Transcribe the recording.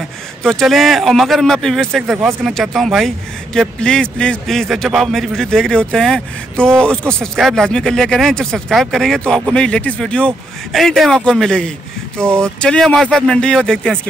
तो चलें, और मगर मैं अपनी व्यूअर्स से एक दरख्वास्त करना चाहता हूँ भाई कि please please please जब आप मेरी वीडियो देख रहे होते हैं तो उसको सब्सक्राइब लाजमी कर लिया करें। जब सब्सक्राइब करेंगे तो आपको मेरी latest video any time आपको मिलेगी। तो चलिए हमारे साथ मंडी और देखते हैं इसके।